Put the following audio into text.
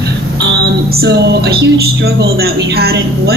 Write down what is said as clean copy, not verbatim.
So a huge struggle that we had in Hawaii.